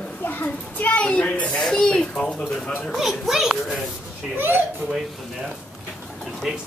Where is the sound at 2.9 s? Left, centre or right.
Centre.